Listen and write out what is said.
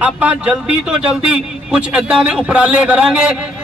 آپاں جلدی توں جلدی کجھ ایداں دے اپرالے کراں گے۔